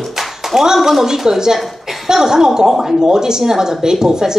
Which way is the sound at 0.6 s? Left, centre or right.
Centre.